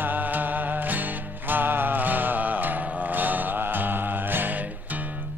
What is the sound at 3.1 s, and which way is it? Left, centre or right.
Mantra, right.